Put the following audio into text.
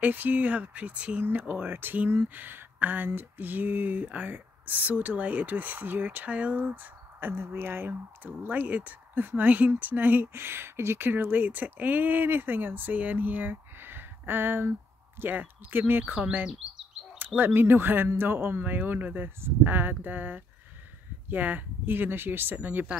If you have a preteen or a teen and you are so delighted with your child and the way I am delighted with mine tonight, and you can relate to anything I'm saying here, yeah, give me a comment. Let me know I'm not on my own with this. And yeah, even if you're sitting on your back